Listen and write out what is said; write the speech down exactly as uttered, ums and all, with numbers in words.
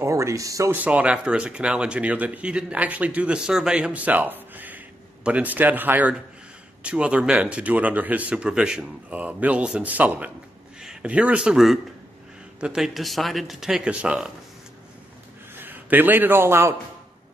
Already so sought after as a canal engineer that he didn't actually do the survey himself, but instead hired two other men to do it under his supervision, uh, Mills and Sullivan. And here is the route that they decided to take us on. They laid it all out.